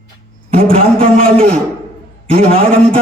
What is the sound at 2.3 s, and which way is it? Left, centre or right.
Speech, right.